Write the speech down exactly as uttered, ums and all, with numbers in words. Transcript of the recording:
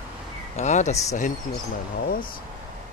Ah, das da hinten ist mein Haus.